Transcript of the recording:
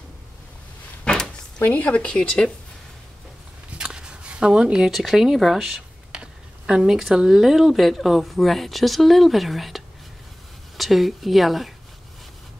When you have a Q-tip, I want you to clean your brush and mix a little bit of red, just a little bit of red, to yellow.